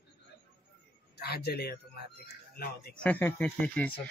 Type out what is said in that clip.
हाथ जलेगा तुम्हारा, लाओ, देखो।